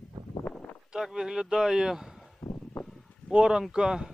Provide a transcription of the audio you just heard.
Так виглядає оранка.